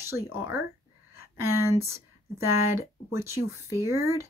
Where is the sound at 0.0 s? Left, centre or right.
Centre.